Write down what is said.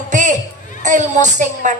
Lebih ilmu sing.